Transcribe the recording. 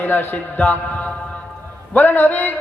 ইলা শিদ্দা। বলে নবী,